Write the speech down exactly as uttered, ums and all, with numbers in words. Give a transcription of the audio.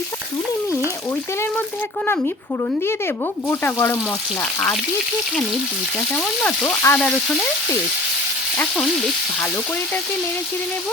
তুলে নিয়ে ওই তেলের মধ্যে এখন আমি ফোড়ন দিয়ে দেব গোটা গরম মশলা, আর দিয়েছি এখানে দু চা চামচ মতো আদা রসুনের পেস্ট। এখন বেশ ভালো করে এটাকে নেড়ে চেড়ে নেব।